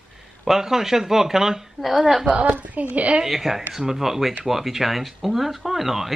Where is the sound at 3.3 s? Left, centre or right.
Centre.